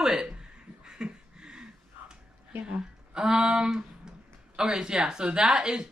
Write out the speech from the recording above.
It. Yeah. Okay, so yeah, so that is